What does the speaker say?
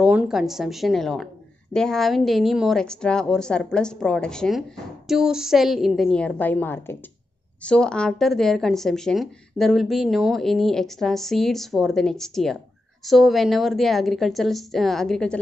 Own consumption alone. They haven't any more extra or surplus production to sell in the nearby market. So after their consumption, there will be no any extra seeds for the next year. So whenever the agricultural